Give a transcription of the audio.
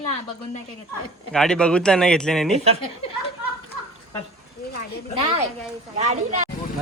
बघून नाही काय घेतलं. गाडी बघूच नाही घेतली नाही. नाही गाडी.